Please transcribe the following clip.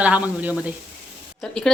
राहा मग व्हिडिओमध्ये. तर इकडे.